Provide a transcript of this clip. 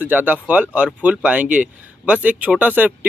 ज़्यादा फल और फूल पाएंगे। बस एक छोटा सा।